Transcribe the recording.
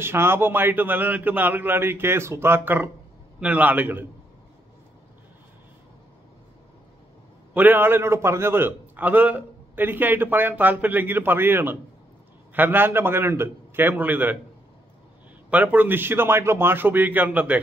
ശാപമായിട്ട് നിലനിൽക്കുന്ന ആളുകളാണ് ഈ കെ സുധാകർ എന്നുള്ള ആളുകൾ. ഒരാളെന്നോട് പറഞ്ഞത്, അത് എനിക്കായിട്ട് പറയാൻ താല്പര്യമില്ലെങ്കിലും പറയുകയാണ്. കരുണാകരന്റെ മകനുണ്ട് കെ മുരളീധരൻ. പലപ്പോഴും നിശ്ചിതമായിട്ടുള്ള ഭാഷ ഉപയോഗിക്കാറുണ്ട് അദ്ദേഹം.